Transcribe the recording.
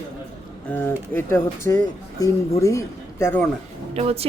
এটা হচ্ছে 3 ভরি 13 আনা। এটা হচ্ছে।